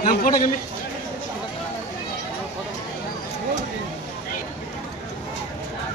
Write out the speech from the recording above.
நான் போட்ட கம்மி.